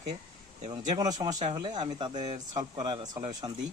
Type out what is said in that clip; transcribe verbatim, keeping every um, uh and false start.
এবং যে কোনো সমস্যা হলে আমি তাদের সলভ করার সলিউশন দিই।